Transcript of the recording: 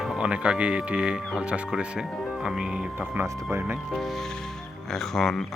অনেক আগে এটি হাল চাষ করেছে, আমি তখন আসতে পারি নাই। এখন।